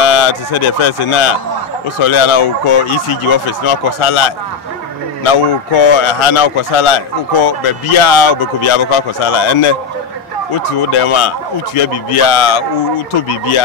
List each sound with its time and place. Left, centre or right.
0.0 s speech: left
10.9 s speech: left